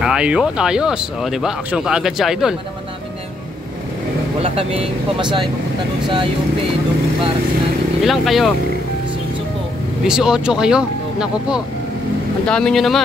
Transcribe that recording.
Ayun, ayos. O, di ba? Aksyon kaagad si Idol. Naman namin ngayon, wala kaming pamasahe papunta doon sa UP, doon yung barracks namin. Ilang kayo? 18 po. 18 kayo? Nako po. Ang dami nyo naman.